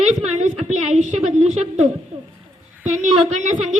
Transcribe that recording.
माणूस आपले आयुष्य बदलू शकतो. त्यांनी लोकांना सांगितले.